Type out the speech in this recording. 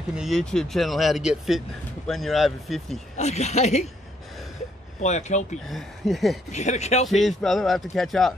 In the YouTube channel, how to get fit when you're over 50. Okay. Buy a Kelpie. Yeah. Get a Kelpie. Cheers, brother. I have to catch up.